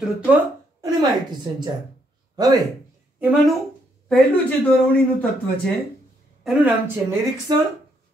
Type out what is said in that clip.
નેતૃત્વ અને માહિતી સંચાર. હવે એમાંનું પહેલું જે દોરવણીનું તત્વ છે એનું નામ છે નિરીક્ષણ.